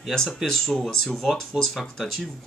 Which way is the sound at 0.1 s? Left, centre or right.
Centre.